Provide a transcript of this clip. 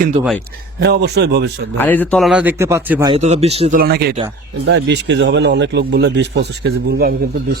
কিন্তু ভাই। হ্যাঁ, অবশ্যই ভবিষ্যৎ। আর এই যে তলাটা দেখতে পাচ্ছি ভাই, এটা তো 20 কেজি তলা নাকি এটা? ভাই 20 কেজি হবে না, অনেক লোক বললে 20-25 কেজি বলবে, আমি কিন্তু 20।